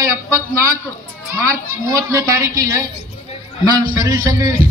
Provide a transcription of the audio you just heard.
74 March 30ನೇ ತಾರೀಕಿಗೆ ನಾನು ಸರ್ವೀಸಲ್ಲಿ.